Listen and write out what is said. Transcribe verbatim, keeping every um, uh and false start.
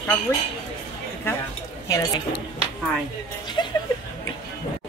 Probably. Yeah. Hannah's. Hi.